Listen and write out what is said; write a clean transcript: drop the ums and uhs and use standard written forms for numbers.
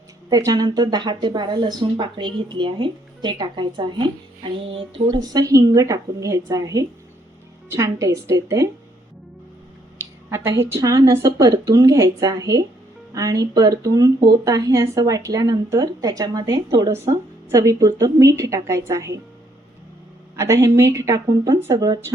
त्याच्यानंतर 10 ते 12 लसूण पाकळी घेतली आहे, ते टाकायचं आहे आणि थोडंसं हिंग टाकून घ्यायचं आहे, छान टेस्ट येते. आता हे छान असं परतून घ्यायचं आहे आणि परतून होत आहे असं वाटल्यानंतर त्याच्यामध्ये थोडंसं चवीपुरतं मीठ टाकायचं आहे. आता हे मीठ टाकून पण सगळं छान.